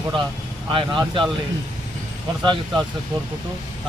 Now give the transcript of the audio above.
కూడా ఆయన ఆశయాల్ని కొనసాగించాల్సి కోరుకుంటూ.